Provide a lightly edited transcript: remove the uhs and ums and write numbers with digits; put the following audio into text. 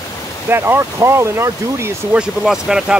That our call and our duty is to worship Allah subhanahu wa ta'ala.